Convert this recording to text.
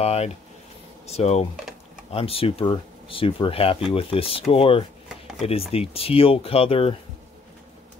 So I'm super, super happy with this score. It is the teal color.